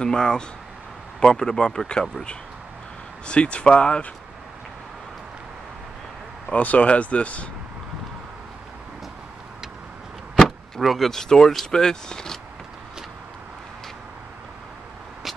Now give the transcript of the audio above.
Miles, bumper to bumper coverage. Seats 5. Also has this real good storage space.